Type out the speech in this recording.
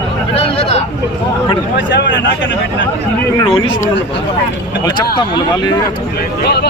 ఉండండి, ఒక నిమిషం ఉండండి. వాళ్ళు చెప్తాం, వాళ్ళు.